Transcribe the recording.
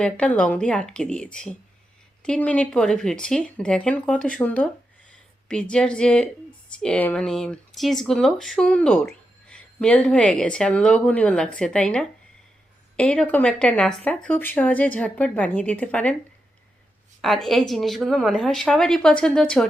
একটা লং দিয়ে আটকে দিয়েছি। 3 মিনিট পরে ফিরছি। দেখেন কত সুন্দর পিৎজার যে মানে চিজগুলো সুন্দর মেল্ট হয়ে গেছে আর লোভনীয় লাগছে, তাই না? এইরকম একটা নাস্তা খুব সহজে ঝটপট বানিয়ে দিতে পারেন। আর এই জিনিসগুলো মনে হয় সবারই পছন্দ, ছোট।